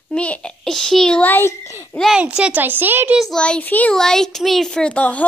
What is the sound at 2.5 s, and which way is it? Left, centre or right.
Speech, right.